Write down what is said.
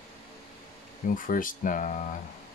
Yung first na.